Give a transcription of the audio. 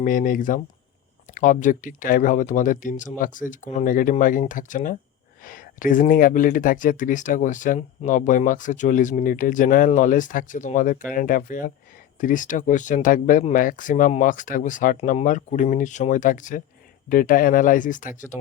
Main exam objective টাইপে হবে তোমাদের, 300 মার্কসের, কোনো নেগেটিভ মার্কিং থাকছে না। রিজনিং অ্যাবিলিটি থাকছে 30টা কোশ্চেন, 90 মার্কসে 40 মিনিটে। জেনারেল নলেজ থাকছে তোমাদের কারেন্ট অ্যাফেয়ার, 30টা কোশ্চেন থাকবে, ম্যাক্সিমাম মার্কস থাকবে 60 নাম্বার, 20 মিনিট সময় থাকছে। ডেটা অ্যানালাইসিস থাকছে।